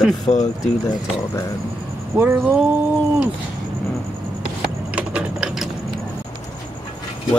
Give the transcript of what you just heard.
The fuck, dude, that's all bad. What are those?